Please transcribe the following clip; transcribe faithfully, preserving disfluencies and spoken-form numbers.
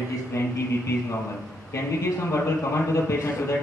Is twenty, B P is normal. Can we give some verbal command to the patient so that